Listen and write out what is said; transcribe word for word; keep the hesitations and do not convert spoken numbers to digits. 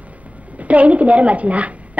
ட்ரெயினுக்கு நேரமாச்சுன்னா.